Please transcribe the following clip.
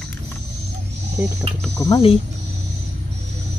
Oke, kita tutup kembali.